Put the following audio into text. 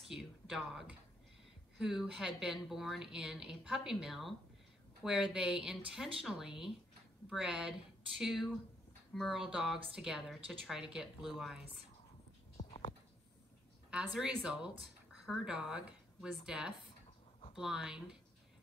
Dog who had been born in a puppy mill where they intentionally bred two Merle dogs together to try to get blue eyes. As a result, her dog was deaf, blind,